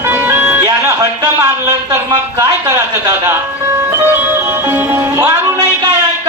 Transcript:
यानं हट्ट मारलं तर मग काय करायचं दादा? मारू नाही काय?